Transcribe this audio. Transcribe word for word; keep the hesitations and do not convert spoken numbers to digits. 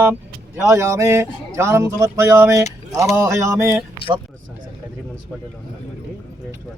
ధ్యాయామి, ధ్యానం సమర్పయామి, ఆవాహయామి. వస్తాం సార్, కదిరి మున్సిపాలిటీలో ఉన్నటువంటి వేస్ట్.